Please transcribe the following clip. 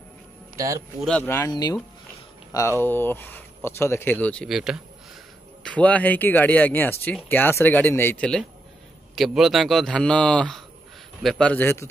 Tyre ପୁରା brand new. ଆଉ ପଛ ଦେଖେଇ ଦେଉଛି ଭିଉଟା। ଥୁଆ ହେଇକି ଗାଡ଼ି ଆଜ୍ଞା ଆସିଛି, କ୍ୟାସ୍ରେ ଗାଡ଼ି ନେଇଥିଲେ। କେବଳ ତାଙ୍କ ଧାନ ବେପାର ଯେହେତୁ।